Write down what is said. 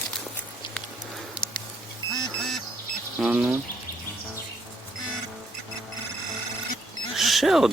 А ну. Ще.